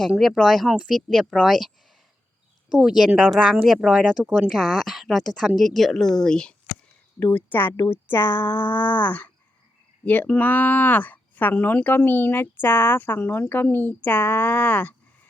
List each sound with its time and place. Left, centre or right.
0.2 s speech: centre
2.7 s speech: centre
7.3 s speech: left